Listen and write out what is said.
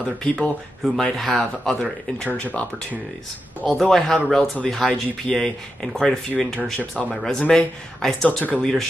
Other people who might have other internship opportunities. Although I have a relatively high GPA and quite a few internships on my resume, I still took a leadership